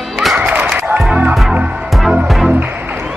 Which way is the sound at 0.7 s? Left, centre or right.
Right.